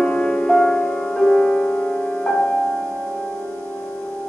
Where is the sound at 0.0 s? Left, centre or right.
Centre.